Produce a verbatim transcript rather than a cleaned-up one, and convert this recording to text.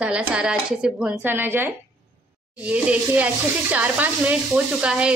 मसाला सारा अच्छे से भुनसा ना जाए। ये देखिए अच्छे से चार पाँच मिनट हो चुका है।